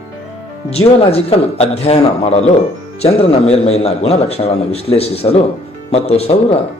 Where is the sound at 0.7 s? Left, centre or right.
Left.